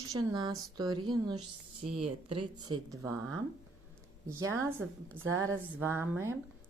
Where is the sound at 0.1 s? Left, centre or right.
Centre.